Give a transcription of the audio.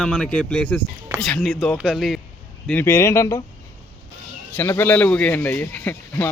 మనకి ప్లేసెస్ అన్నీ దోకాలి. దీని పేరేంటంటావు? చిన్నపిల్లలు ఊగేయండి అయ్యి.